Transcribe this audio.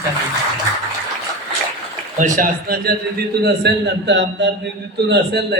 मग शासनाच्या निधीतून असेल, नंतर आमदार निधीतून असेल.